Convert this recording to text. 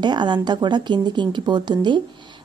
అదంతా కూడా కిందికి ఇంకిపోతుంది.